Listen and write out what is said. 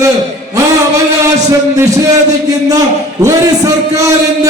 ആ അവകാശം നിഷേധിക്കുന്ന ഒരു സർക്കാരിന്റെ.